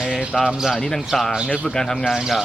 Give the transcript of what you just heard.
ตามสถานที่ต่างๆ ได้ฝึกการทำงานกับ